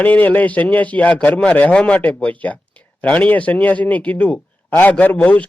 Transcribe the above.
રાણીને લઈ સંન્યાસી આ ઘરમાં રહેવા માટે પહોંચ્યા. રાણીએ સંન્યાસીને કીધું, આ ઘર બહુ જ